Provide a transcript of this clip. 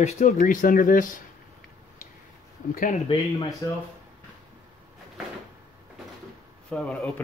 There's still grease under this. I'm kind of debating to myself if I want to open